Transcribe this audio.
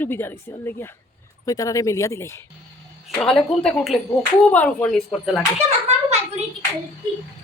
ভিজা রয়েছে, ওর লেগিয়া ওই তারা মেলিয়া দিলে। সকালে ঘুম থেকে উঠলে বহুবার উপর নিচ করতে লাগে।